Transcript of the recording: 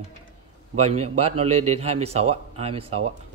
Vành miệng bát nó lên đến 26 ạ, 26 ạ.